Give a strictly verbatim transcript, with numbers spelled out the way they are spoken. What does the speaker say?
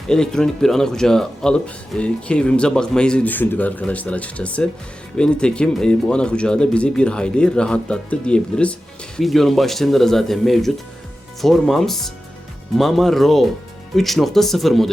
Elektronik bir ana kucağı alıp e, keyfimize bakmayı düşündük arkadaşlar açıkçası. Ve nitekim e, bu ana kucağı da bizi bir hayli rahatlattı diyebiliriz. Videonun başlığında da zaten mevcut. four Moms Mama Ro üç nokta sıfır modeli.